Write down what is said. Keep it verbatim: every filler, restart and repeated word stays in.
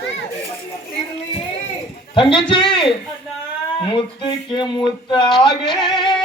தங்கச்சி, முத்துக்கு முத்தாக.